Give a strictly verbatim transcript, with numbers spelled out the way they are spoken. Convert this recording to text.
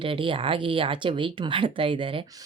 Ready ಆಗಿ ಆಚೆ weight ಮಾಡ್ತಾ ಇದ್ದಾರೆ.